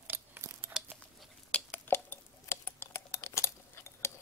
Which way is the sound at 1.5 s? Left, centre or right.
Left.